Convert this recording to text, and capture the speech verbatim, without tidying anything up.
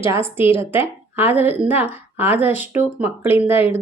ಜಾಸ್ತಿ ಇರುತ್ತೆ. ಆದ್ದರಿಂದ ಆದಷ್ಟು ಮಕ್ಕಳಿಂದ ಹಿಡ್ದು.